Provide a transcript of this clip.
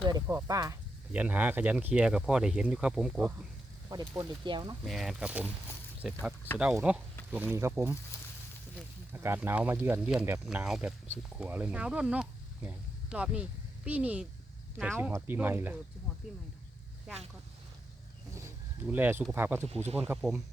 พื่อได้พอป้า ขยันหาขยันเคลียร์กับพ่อได้เห็นอยู่ครับผมกบ พอได้ปนได้แจวเนาะ แม่นครับผมเสร็จพักสะเด้าเนาะช่วงนี้ครับผม อากาศหนาวมาเยือนเยือนแบบหนาวแบบสุดขัวเลยหม หนาวด้นเนาะ แม่น รอบนี้ปีนี้หนาว ใกล้สิฮอดปีใหม่แล้ว สิฮอดปีใหม่แล้วย่างก่อน ดูแลสุขภาพกันสุขผู้สุขคนครับผม